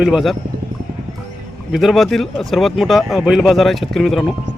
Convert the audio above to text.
बैल बाजार विदर्भातील सर्वात मोठा बैल बाजार आहे शेतकरी मित्रांनो.